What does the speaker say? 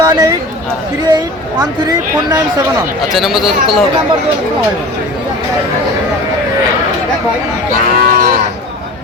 1838134971। আচ্ছা, নম্বর যোগাযোগ করলে হবে। নাম্বার যোগাযোগ করলে হবে। দেখ ভাই।